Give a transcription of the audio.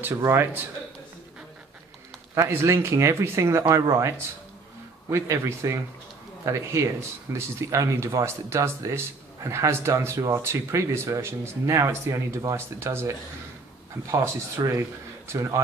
To write. That is linking everything that I write with everything that it hears. And this is the only device that does this and has done through our two previous versions. Now it's the only device that does it and passes through to an